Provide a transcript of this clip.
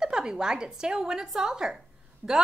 The puppy wagged its tail when it saw her. Go.